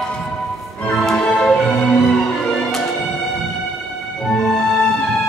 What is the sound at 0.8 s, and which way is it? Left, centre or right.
Music, centre.